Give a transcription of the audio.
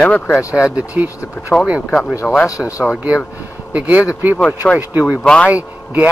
Democrats had to teach the petroleum companies a lesson, so it gave the people a choice. Do we buy gas?